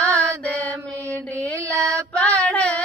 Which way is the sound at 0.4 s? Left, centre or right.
Left.